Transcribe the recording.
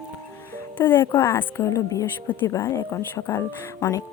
তো দেখো আজকে হলো বৃহস্পতিবার, এখন সকাল অনেক।